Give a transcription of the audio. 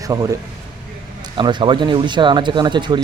শহরে। আমরা সবাই জানি উড়িষ্যার আনাচে কানাচে ছড়িয়ে।